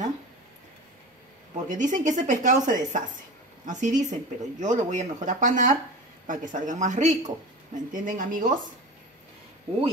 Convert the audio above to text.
Porque dicen que ese pescado se deshace. Así dicen, pero yo lo voy a mejor apanar para que salga más rico. ¿Me entienden, amigos? Uy,